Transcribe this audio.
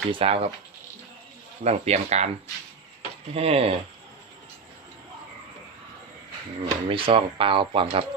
พี่สาวครับ กำลังเตรียมการ เฮ้ มีซองเปล่าพร้อมครับ